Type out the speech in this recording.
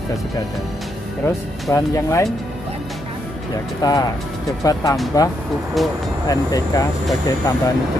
Sudah ada. Terus bahan yang lain? Ya, kita coba tambah pupuk NPK sebagai tambahan.